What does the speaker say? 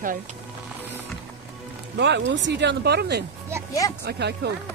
Okay. Right, we'll see you down the bottom then. Yep. Yep. Okay, cool.